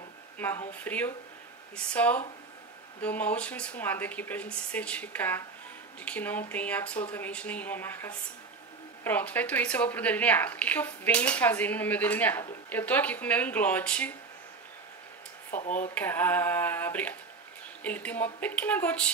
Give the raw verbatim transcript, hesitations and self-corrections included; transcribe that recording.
Marrom frio e só dou uma última esfumada aqui pra gente se certificar de que não tem absolutamente nenhuma marcação. Pronto, feito isso, eu vou pro delineado. O que que eu venho fazendo no meu delineado? Eu tô aqui com o meu Inglot. Foca! Obrigada. Ele tem uma pequena gotinha.